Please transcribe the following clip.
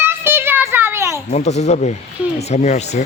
যাবে। মন্তাসে যাবে, স্বামী আসছে।